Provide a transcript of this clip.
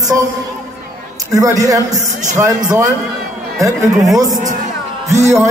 Song über die Ems schreiben sollen, hätten wir gewusst, wie ihr